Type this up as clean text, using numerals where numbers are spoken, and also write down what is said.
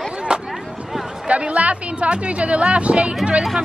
Gotta be laughing, talk to each other, laugh, shake, enjoy the conversation.